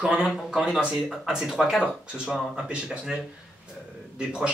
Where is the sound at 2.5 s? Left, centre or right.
Right.